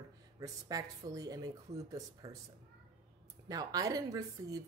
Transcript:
Respectfully and include this person. Now, I didn't receive